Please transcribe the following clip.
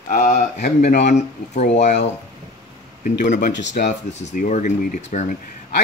Haven't been on for a while. Been doing a bunch of stuff. This is the Oregon wheat experiment.